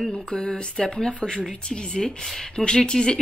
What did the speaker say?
Donc c'était la première fois que je l'utilisais. Donc j'ai utilisé.